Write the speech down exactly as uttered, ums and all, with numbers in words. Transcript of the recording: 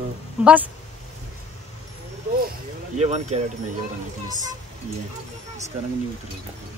बस। ये one carat में ये वाला नेकलेस, ये इसका रंग नहीं उतरेगा।